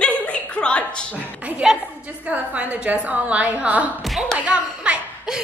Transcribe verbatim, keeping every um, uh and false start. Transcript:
Mainly crotch. I guess you just gotta find the dress online, huh? Oh my god, my.